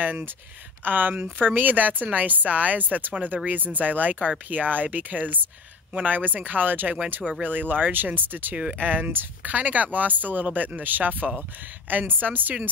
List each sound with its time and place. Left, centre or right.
0.0 s speech: right
1.1 s speech: right
9.4 s speech: right